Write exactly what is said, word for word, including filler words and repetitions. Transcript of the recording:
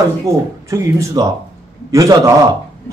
있고 저기 임수다. 여자다.